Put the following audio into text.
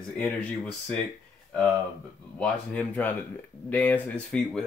His energy was sick. Watching him trying to dance, his feet.